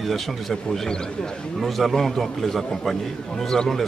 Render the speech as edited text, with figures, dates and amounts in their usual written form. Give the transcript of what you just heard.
De ces projets. Nous allons donc les accompagner, nous allons les